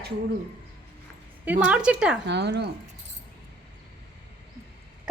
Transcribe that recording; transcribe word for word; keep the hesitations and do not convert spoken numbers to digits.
చూడు. ఇది మామిడి చెట్టా? అవును.